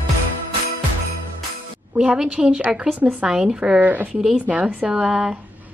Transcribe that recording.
We haven't changed our Christmas sign for a few days now, so.